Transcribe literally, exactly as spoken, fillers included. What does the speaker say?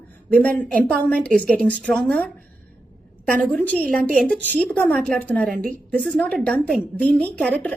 Women empowerment is getting stronger. తన గురించి ఇలాంటి ఎంత చీప్ గా మాట్లాడుతున్నారండి. This is not a done thing. దీన్ని క్యారెక్టర్.